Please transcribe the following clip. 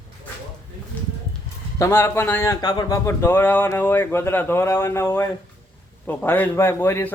તમારે પણ અહીંયા કાપડ બાપડ ધોવરાવાના હોય, ગોદડા ધોવરાવાના હોય તો ભાવેશભાઈ બોરી.